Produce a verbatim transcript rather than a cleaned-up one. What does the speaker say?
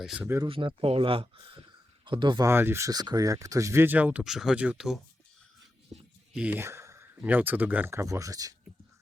Sobie różne pola, hodowali wszystko. Jak ktoś wiedział, to przychodził tu i miał co do garnka włożyć.